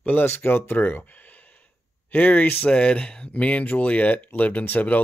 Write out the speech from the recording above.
But let's go through. Here he said, me and Juliet lived in Thibodaux,